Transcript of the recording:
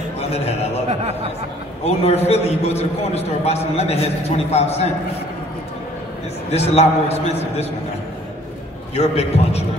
Lemonhead, I love it. Old North Philly, you go to the corner store, buy some lemon heads for 25 cents. This is a lot more expensive, this one though. You're a big puncher.